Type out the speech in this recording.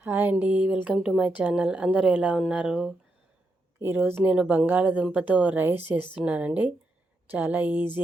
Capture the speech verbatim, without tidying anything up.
Hi అండి, welcome to my channel. అందరూ ఎలా ఉన్నారు? ఈరోజు నేను బంగాళదుంపతో రైస్ చేస్తున్నానండి. చాలా ఈజీ.